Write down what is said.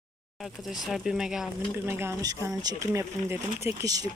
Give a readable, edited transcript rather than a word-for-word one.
Arkadaşlar, BİM'e geldim. BİM'e gelmişken çekim yapayım dedim. Tek kişilik.